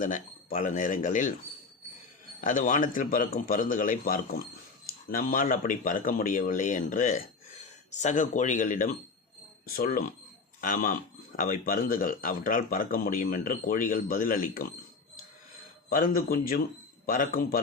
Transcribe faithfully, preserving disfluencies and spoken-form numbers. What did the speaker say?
பல நேரங்களில் அது வானத்தில் பறக்கும் பருந்துகளை பார்க்கும். நம்மால் அப்படி பறக்க முடியவில்லை என்று சக கோழிகளிடம் சொல்லும். ஆமாம், அவை பருந்துகள், அவற்றால் பறக்க முடியும் என்று கோழிகள் பதிலளிக்கும். பருந்து குஞ்சும் பறக்கும்.